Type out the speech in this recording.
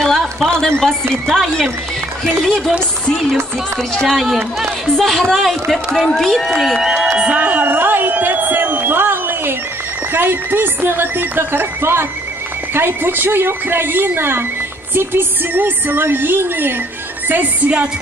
Балем вас вітаєм, хлібом сіллю всіх зустрічаєм. Заграйте трембіти, заграйте цимбали, хай пісня летить до Карпат, хай почує Україна ці пісні солов'їні, це свят.